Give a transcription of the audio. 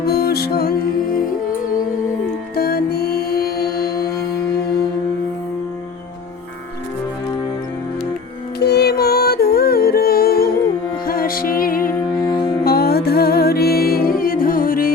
সন্তানে। কি মধুর হাসি অধরে ধরে।